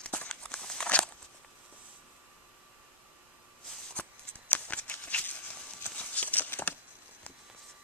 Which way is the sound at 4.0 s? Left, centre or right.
Left.